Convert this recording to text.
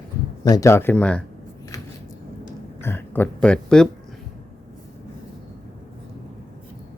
หน้าจอขึ้นมา กดเปิดปุ๊บ